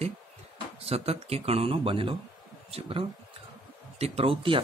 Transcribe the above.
સતત કે કણોનો બનેલો છે, બરાબર? તે પ્રવૃત્તિ.